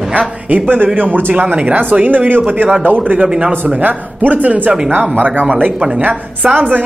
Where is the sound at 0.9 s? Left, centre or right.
Right.